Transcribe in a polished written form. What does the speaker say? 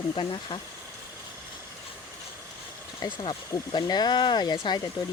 มกันนะคะ ใช้สลับกลุ่มกันเด้ออย่าใช้แต่ตัวเดียว